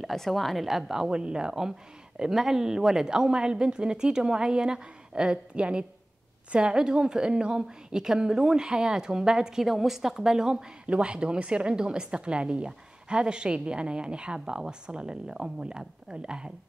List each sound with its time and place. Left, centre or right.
0.1 s a woman's voice: centre